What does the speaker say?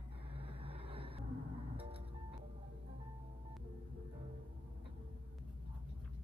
(no speech)